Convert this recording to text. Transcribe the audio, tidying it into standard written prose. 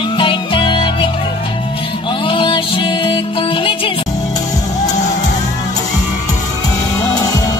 Titanic आशिकों में जिस।